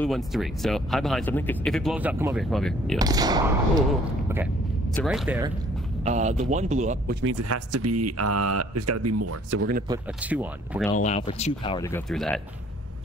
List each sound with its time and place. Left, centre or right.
0.0 s speech: centre
3.0 s speech: centre
4.9 s speech: centre
6.0 s speech: right
7.4 s speech: right
9.8 s speech: centre
10.9 s speech: centre